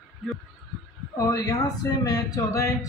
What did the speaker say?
जो, और यहाँ से मैं 14 इंच।